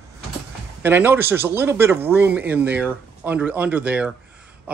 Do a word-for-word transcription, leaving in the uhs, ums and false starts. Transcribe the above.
And I noticed there's a little bit of room in there, under, under there.